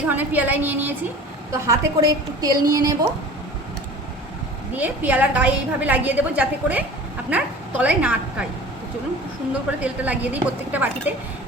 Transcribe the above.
ধরনের পেয়ালায় নিয়ে নিয়েছি। তো হাতে করে একটু তেল নিয়ে নেব, দিয়ে পেয়ালার গায়ে এইভাবে লাগিয়ে দেবো যাতে করে আপনার তলায় না আটকায়। তো চলুন খুব সুন্দর করে তেলটা লাগিয়ে দিই প্রত্যেকটা বাটিতে।